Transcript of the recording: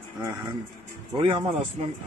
Ահա, որի համար ասում եմ։